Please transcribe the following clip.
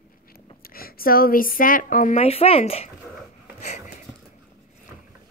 So we sat on my friend.